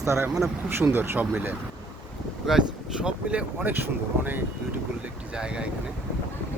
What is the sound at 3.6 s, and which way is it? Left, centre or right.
Speech, right.